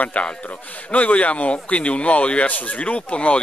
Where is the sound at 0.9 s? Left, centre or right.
Left.